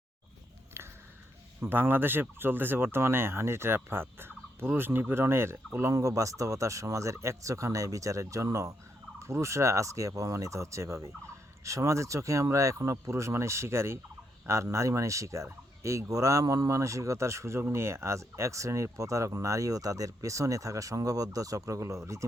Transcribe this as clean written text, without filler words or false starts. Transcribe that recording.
বাংলাদেশে চলতেছে বর্তমানে হানি ট্র্যাপ ফাঁদ। পুরুষ নিপীড়নের উলঙ্গ বাস্তবতা, সমাজের একচোখা ন্যায় বিচারের জন্য পুরুষরা আজকে অপমানিত হচ্ছে এভাবে। সমাজের চোখে আমরা এখনও পুরুষ মানে শিকারী আর নারী মানে শিকার। এই গোড়া মন মানসিকতার সুযোগ নিয়ে আজ এক শ্রেণীর প্রতারক নারী ও তাদের পেছনে থাকা সংঘবদ্ধ চক্রগুলো রীতি।